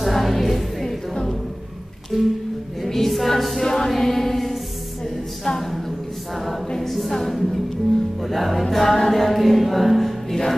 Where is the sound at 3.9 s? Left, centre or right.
Centre.